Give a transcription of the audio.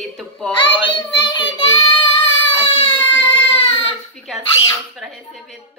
Pode se inscrever, ative o sininho de notificações para receber.